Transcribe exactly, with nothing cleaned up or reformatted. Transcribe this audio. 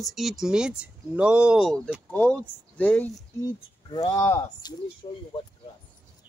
Eat meat? No, the goats, they eat grass. Let me show you what grass.